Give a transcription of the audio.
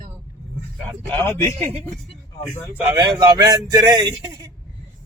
കണ്ടാ മതി. സമയം 5:30.